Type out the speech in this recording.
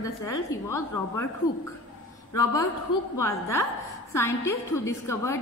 The cells, he was Robert Hooke. Robert Hooke was the scientist who discovered